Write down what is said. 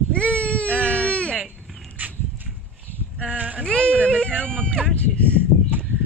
Nee. Een andere met helemaal kleurtjes.